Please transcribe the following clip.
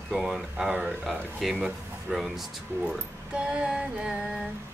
Go on our Game of Thrones tour. Da-da.